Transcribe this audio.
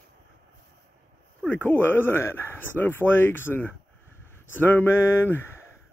Pretty cool though, isn't it? Snowflakes and snowmen.